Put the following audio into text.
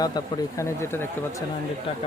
তারপরে এখানে যেটা দেখতে পাচ্ছেন 100 টাকা।